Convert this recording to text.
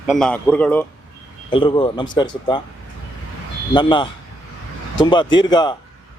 ನನ್ನ ಗುರುಗಳು ಎಲ್ರಿಗೂ ನಮಸ್ಕರಿಸುತ್ತಾ, ನನ್ನ ತುಂಬ ದೀರ್ಘ.